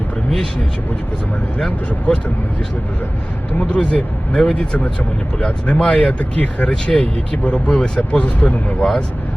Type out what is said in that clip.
Приміщення чи будь-яку земельну ділянку, щоб кошти не надійшли в бюджет. Тому, друзі, не ведіться на цю маніпуляцію. Немає таких речей, які би робилися поза спинами вас.